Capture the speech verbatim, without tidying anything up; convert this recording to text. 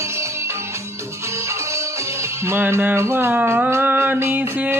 ಮನವಾನಿಸೆ.